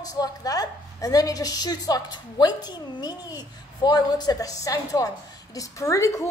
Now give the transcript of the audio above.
Like that, and then it just shoots like 20 mini fireworks at the same time. It is pretty cool.